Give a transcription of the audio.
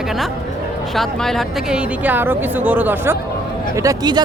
কেনা 7 মাইল হাট থেকে। এইদিকে আরো কিছু গরু দর্শক, এটা কি?